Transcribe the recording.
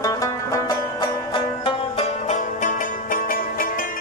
(no speech)